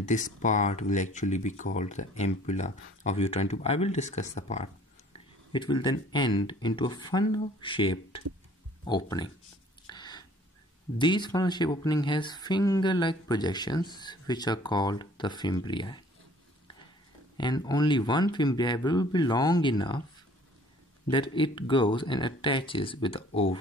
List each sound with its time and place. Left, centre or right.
0.0 s speech: left
9.8 s a sound: centre
11.0 s speech: centre
17.4 s speech: centre
21.1 s speech: centre